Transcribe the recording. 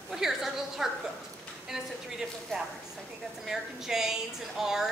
Well, here's our little heart quilt, and it's in 3 different fabrics. I think that's American Jane's and ours.